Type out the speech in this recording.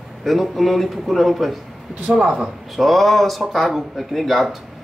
Eu não limpo o cu não, pai. E tu só lava? Só cago, é que nem gato.